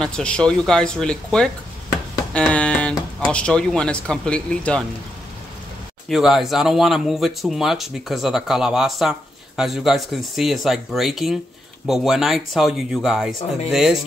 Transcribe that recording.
To show you guys really quick, and I'll show you when it's completely done. You guys, I don't want to move it too much because of the calabaza. As you guys can see, it's like breaking. But when I tell you, you guys, this